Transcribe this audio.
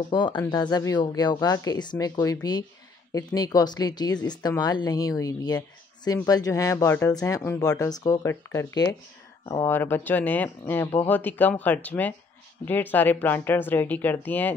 को अंदाज़ा भी हो गया होगा कि इसमें कोई भी इतनी कॉस्टली चीज़ इस्तेमाल नहीं हुई हुई है। सिंपल जो है बॉटल्स हैं, उन बॉटल्स को कट करके और बच्चों ने बहुत ही कम खर्च में ढेर सारे प्लांटर्स रेडी कर दिए हैं।